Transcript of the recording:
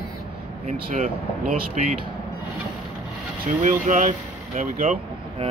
Into low speed two-wheel drive. There we go.